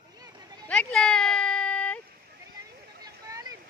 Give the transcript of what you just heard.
Laglag!